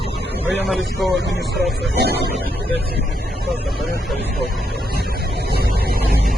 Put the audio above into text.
Воєнна військова адміністрація ліквідації та перевірка військових.